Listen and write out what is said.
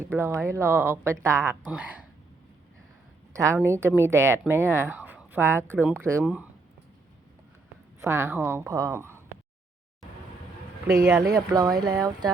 บร้อยรอออกไปตาก เช้านี้จะมีแดดไหมอ่ะ ฟ้าครึมครึม ฟ้าห้องพร้อม เกลี่ยเรียบร้อยแล้วจ้า